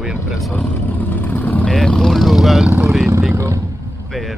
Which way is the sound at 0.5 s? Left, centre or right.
Left.